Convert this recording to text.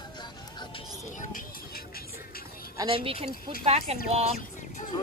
And then we can put back and warm.